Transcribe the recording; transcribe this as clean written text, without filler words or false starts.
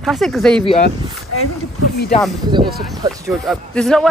Classic Xavier. Anything to put me down because it also puts George up. This is not what